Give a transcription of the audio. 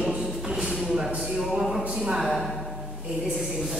Y su duración aproximada es de 60